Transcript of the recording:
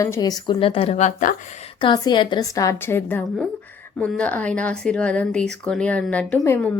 చేసుకున్న తర్వాత కాశీయాత్ర స్టార్ట్ చేద్దాము, ముందు ఆయన ఆశీర్వాదం తీసుకొని అన్నట్టు మేము.